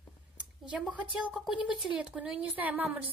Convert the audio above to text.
Я бы хотела какую-нибудь редкую, но я не знаю, мама же.